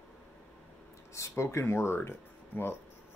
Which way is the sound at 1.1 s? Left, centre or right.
Left.